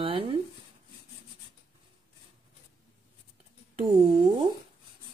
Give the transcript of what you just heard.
1, 2.